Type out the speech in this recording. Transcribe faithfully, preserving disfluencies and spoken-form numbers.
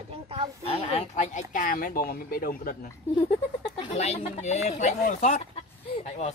អាងអាងខ្លាញ់ឯកាមែនបងមកមានបេះដូងក្តិតណា ខ្លាញ់យេខ្លាញ់បរិសុទ្ធ ខ្លាញ់ប